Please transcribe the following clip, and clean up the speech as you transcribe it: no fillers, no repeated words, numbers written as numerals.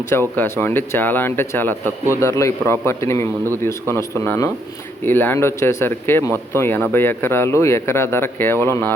మంచి అవకాశం అండి. చాలా అంటే చాలా తక్కువ ధరలో ఈ ప్రాపర్టీని మీ ముందుకు తీసుకొని వస్తున్నాను. ఈ ల్యాండ్ వచ్చేసరికి మొత్తం 80 ఎకరాలు, ఎకరా ధర కేవలం